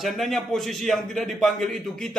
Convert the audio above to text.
Seandainya posisi yang tidak dipanggil itu kita.